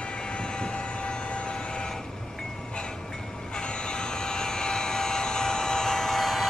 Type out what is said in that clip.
(no speech)